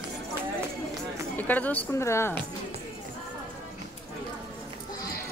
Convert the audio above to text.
ఇక్కడ చూసుకుందిరా.